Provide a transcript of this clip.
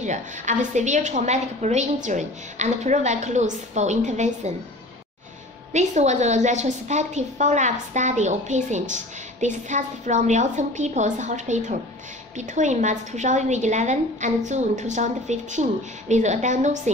After severe traumatic brain injury and provide clues for intervention. This was a retrospective follow-up study of patients discharged from Liaocheng People's Hospital between March 2011 and June 2015 with a diagnosis.